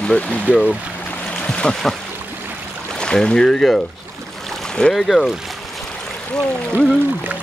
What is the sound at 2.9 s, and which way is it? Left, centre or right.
Speech, centre.